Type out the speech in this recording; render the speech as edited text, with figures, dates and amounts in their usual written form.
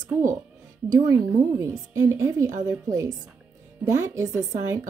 School, during movies, and every other place. That is the sign.